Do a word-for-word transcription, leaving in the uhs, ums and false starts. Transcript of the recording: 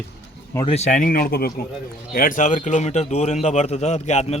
ನೋಡ್ರಿ, ಶೈನಿಂಗ್ ನೋಡ್ಕೋಬೇಕು. ಎರಡು ಸಾವಿರ ಕಿಲೋಮೀಟರ್ ದೂರಿಂದ ಬರ್ತದ. ಅದಕ್ಕೆ ಆದ್ಮೇಲೆ.